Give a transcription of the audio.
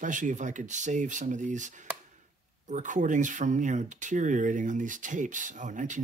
Especially if I could save some of these recordings from, you know, deteriorating on these tapes. Oh, 19.